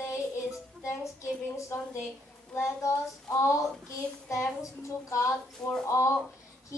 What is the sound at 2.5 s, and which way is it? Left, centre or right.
Speech, left.